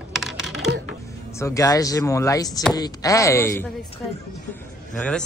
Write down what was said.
So guys, j'ai mon light stick. Hey! Pas fait exprès. Mais regardez.